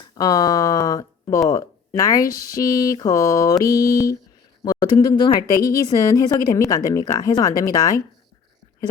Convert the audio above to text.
뭐 날씨, 거리, 뭐 등등등 할 때 이 it은 해석이 됩니까? 안 됩니까? 해석 안 됩니다.